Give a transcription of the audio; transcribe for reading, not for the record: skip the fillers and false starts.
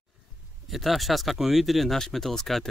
Итак, сейчас, как мы видели, наш металлоискатель.